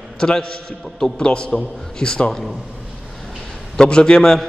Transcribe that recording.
treści pod tą prostą historią. Dobrze wiemy,